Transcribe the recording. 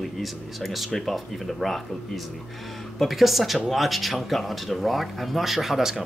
Easily, so I can scrape off even the rock really easily. But because such a large chunk got onto the rock, I'm not sure how that's going to